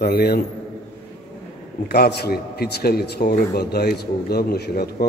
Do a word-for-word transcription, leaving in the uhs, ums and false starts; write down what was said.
ძალიან მკაცრი, ფიცხელი ცხოვრება დაიწყო უდაბნოში, რა თქმა.